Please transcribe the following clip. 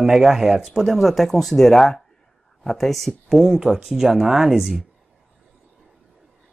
MHz. Podemos até considerar até esse ponto aqui de análise.